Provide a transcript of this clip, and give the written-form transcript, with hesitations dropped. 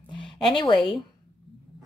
Anyway,